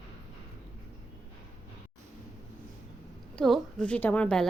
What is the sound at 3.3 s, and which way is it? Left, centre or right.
A woman's voice, centre.